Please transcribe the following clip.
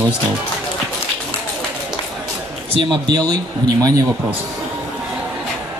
Стол. Тема «Белый». Внимание, вопрос.